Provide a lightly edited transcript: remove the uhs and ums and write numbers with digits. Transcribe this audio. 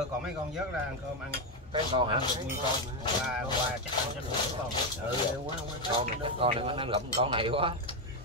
Còn mấy con vớt ra ăn cơm ăn. Cái con hả? Nguyên con qua chắc ăn chắc nửa con. Con này nó lụm con này quá.